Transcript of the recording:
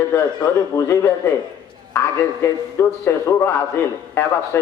তইলে বুঝিবা দে, আগে যেদ্দুর চেচুরো আছিল, এবার সে।